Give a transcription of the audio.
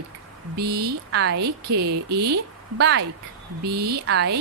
B-I-K-E, bike. B-I.